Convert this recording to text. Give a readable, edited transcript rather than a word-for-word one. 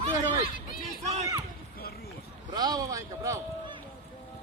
Вигравай. Браво, Ванька, браво.